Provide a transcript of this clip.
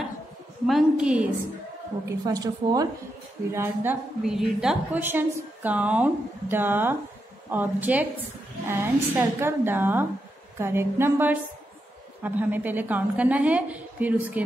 Monkeys. Okay, first of all we read the questions. Count the objects and circle the correct numbers. अब हमें पहले count करना है, फिर उसके।